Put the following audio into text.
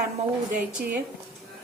मऊ होऊ द्यायची आहे.